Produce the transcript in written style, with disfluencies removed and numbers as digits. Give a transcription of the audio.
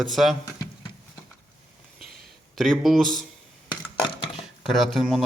Це трибулус, креатин.